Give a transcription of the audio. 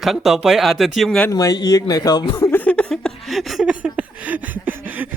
ครั้งต่อไปอาจจะทีมงานใหม่อีกนะครับ